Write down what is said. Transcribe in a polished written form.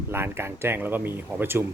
ลานกลางแจ้งแล้วก็มีหอประชุม